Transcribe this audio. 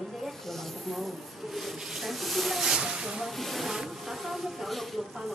嘅一條龍服務。想知邊間上按揭稅位，打319668。